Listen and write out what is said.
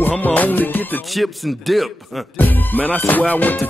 I'ma only get the chips and dip. Man, I swear I went to